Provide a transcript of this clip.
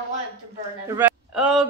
I wanted to burn it. Right. Oh.